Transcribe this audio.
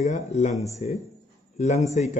Lung से, lung से ही।